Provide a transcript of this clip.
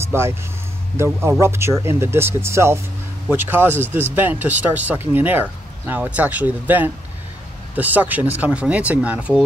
By a rupture in the disc itself, which causes this vent to start sucking in air. Now it's actually the vent, the suction is coming from the intake manifold.